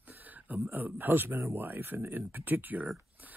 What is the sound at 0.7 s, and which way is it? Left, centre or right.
Speech, right.